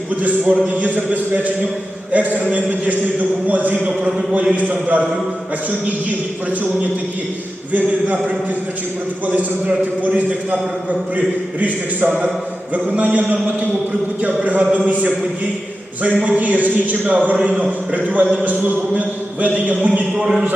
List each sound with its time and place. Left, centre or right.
0.2 s a man's voice: right
7.7 s a man's voice: right
9.2 s a man's voice: right
11.6 s a man's voice: right
16.2 s a man's voice: right
20.1 s a man's voice: centre